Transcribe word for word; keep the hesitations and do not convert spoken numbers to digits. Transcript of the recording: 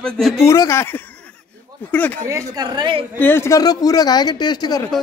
जी पूरा खाए, पूरा टेस्ट कर रहे, टेस्ट कर रहे हो, पूरा खाए के टेस्ट कर रहे हो।